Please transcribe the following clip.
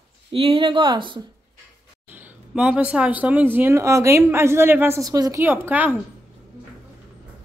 E o negócio? Bom, pessoal, estamos indo. Alguém ajuda a levar essas coisas aqui, ó, pro carro?